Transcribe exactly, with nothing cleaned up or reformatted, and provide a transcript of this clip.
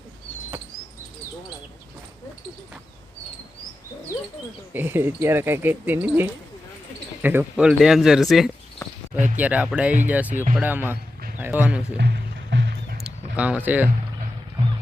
અત્યારે કઈ કહેતી નથી, ફૂલ ડેન્જર છે. તો અત્યારે આપણે આવી ગયા છીએ પડામાં, આવવાનું છે, કામ છે.